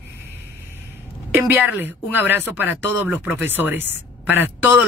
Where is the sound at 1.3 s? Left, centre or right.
Right.